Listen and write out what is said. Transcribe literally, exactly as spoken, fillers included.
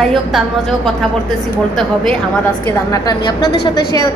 যাই হোক, তার মাঝেও কথা বলতেছি, বলতে হবে আমার আজকে রান্নাটা আমি আপনাদের সাথে শেয়ার।